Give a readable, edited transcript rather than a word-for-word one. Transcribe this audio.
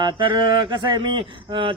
तर कसं आहे, मी